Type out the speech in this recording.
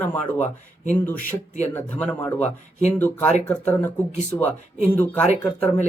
ಮಾಡುವ, ಹಿಂದೂ ಶಕ್ತಿಯನ್ನು ದಮನ ಮಾಡುವ, ಹಿಂದೂ ಕಾರ್ಯಕರ್ತರನ್ನು ಕುಗ್ಗಿಸುವ, ಹಿಂದೂ ಕಾರ್ಯಕರ್ತರ ಮೇಲೆ.